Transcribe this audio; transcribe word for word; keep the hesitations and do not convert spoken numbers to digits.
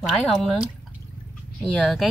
Phải không nữa. Bây giờ cái.